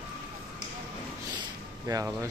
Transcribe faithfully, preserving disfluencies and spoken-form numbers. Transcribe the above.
Биягы.